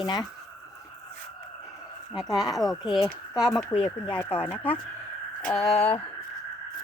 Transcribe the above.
นะ นะคะ โอเค ก็มาคุยกับคุณยายต่อนะคะ